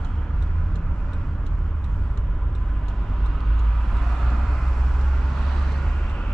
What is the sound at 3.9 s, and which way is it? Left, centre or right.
Vehicle, centre.